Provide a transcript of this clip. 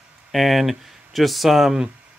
And just some